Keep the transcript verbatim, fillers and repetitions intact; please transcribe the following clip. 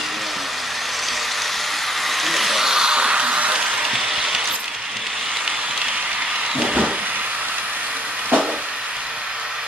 Peanut butter. It's full of peanut butter.